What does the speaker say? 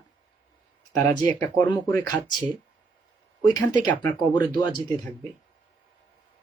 তারা যে একটা কর্ম করে খাচ্ছে, ওইখান থেকে আপনার কবরে দোয়া যেতে থাকবে।